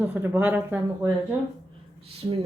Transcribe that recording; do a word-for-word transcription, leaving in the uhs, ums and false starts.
Baharatlarını koyacağım. Bismillah.